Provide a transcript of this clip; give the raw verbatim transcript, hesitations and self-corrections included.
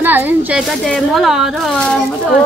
Nè, chị có chị mua lò đó.